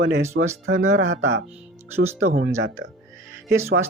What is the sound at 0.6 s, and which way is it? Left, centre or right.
Speech, right.